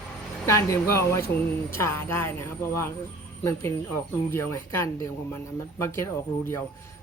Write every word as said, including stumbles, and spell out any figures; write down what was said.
ก้านเดิมก็เอาไว้ชงชาได้นะครับ เพราะว่ามันเป็นออกรูเดียวไงก้านเดิมของมันนะมัน bucket ออกรูเดียว